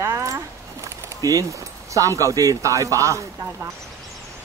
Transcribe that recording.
啊！電三嚿電大把。大把。